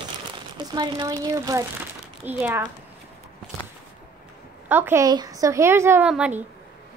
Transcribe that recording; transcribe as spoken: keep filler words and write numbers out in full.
This might annoy you, but yeah. Okay, so here's our money.